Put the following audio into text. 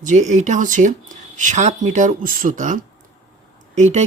যে এইটা হচ্ছে 7 মিটার উচ্চতা, এইটাই।